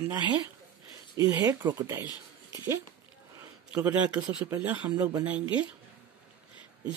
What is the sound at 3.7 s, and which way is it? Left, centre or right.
Speech, centre.